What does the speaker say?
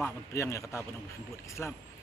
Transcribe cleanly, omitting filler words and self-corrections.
Lah ban pdiang ïa kata ban ong phin buh ki slap.